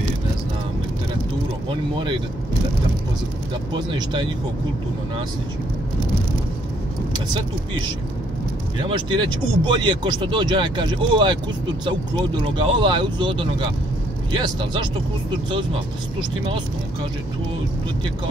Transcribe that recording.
Ne znam, literaturom. Oni moraju da poznaju šta je njihovo kulturno nasljeđe. A sve tu piše. I ne možeš ti reći, u, bolje je ko što dođe onaj kaže, ovaj Kusturica ukrao od onoga, ovaj uzeo od onoga. Jest, ali zašto Kusturica uzima? Pa zato što ima osnovu. On kaže, to ti je kao